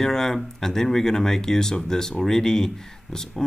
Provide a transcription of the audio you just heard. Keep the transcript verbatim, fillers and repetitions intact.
And then we're going to make use of this already, this.